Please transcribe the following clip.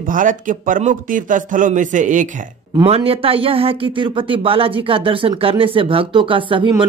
भारत के प्रमुख तीर्थ स्थलों में से एक है। मान्यता यह है कि तिरुपति बालाजी का दर्शन करने से भक्तों का सभी।